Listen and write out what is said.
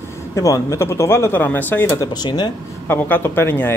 Λοιπόν, με το που το βάλω τώρα μέσα, είδατε πως είναι. Από κάτω παίρνει.